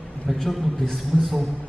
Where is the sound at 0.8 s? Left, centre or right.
Centre.